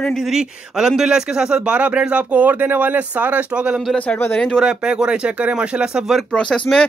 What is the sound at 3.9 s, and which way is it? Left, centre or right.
Speech, left.